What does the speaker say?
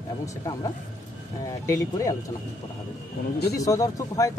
এবং সেটা আমরা টেলি করে আলোচনা করা হবে। যদি সদর্থক হয়।